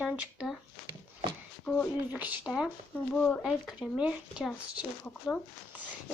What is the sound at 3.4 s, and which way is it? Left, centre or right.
Speech, centre.